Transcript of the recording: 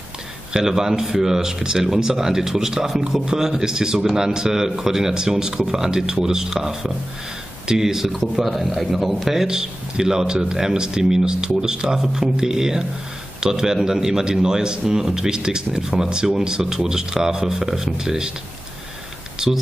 Relevant für speziell unsere Anti-Todesstrafengruppe ist die sogenannte Koordinationsgruppe Anti-Todesstrafe. Diese Gruppe hat eine eigene Homepage, die lautet amnesty-todesstrafe.de. Dort werden dann immer die neuesten und wichtigsten Informationen zur Todesstrafe veröffentlicht.